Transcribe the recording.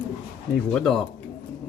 นี่หัวดอก